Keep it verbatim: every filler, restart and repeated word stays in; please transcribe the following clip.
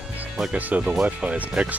Like I said, the Wi-Fi is excellent.